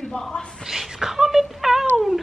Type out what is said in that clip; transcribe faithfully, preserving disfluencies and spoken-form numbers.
She's calming down.